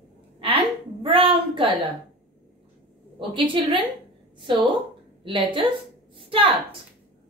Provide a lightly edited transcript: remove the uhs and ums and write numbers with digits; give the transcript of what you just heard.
and brown color. Okay children, so let us start.